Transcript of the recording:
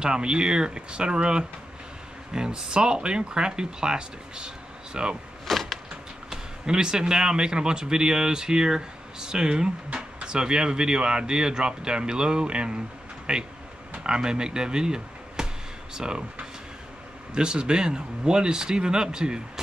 Time of year, etc. And salt and crappy plastics. So I'm gonna be sitting down making a bunch of videos here soon. So if you have a video idea, drop it down below, and hey, I may make that video. So this has been What is Steven Up To?